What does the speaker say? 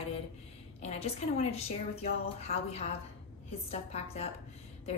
And I just kind of wanted to share with y'all how we have his stuff packed up.